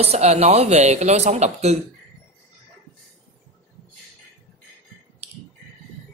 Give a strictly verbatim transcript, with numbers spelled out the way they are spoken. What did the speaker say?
Nói về cái lối sống độc cư.